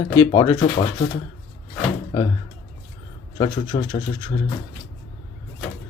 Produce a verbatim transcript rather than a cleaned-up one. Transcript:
Chị bỏ cho cho bỏ cho cho. Ờ, cho cho cho cho cho cho.